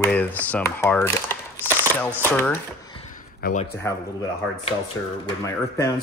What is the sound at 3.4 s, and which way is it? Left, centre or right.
Speech, left.